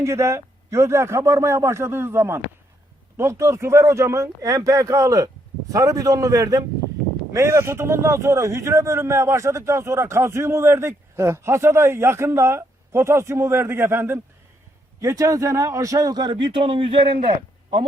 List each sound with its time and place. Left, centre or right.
0.0 s a man's voice: right
7.3 s a man's voice: right
15.0 s a man's voice: right